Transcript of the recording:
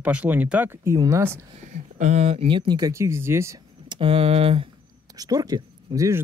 Пошло не так, и у нас нет никаких здесь шторки. Здесь же.